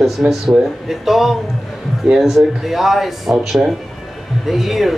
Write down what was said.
Zmysły, The tongue, język, the eyes, oczy, the ears.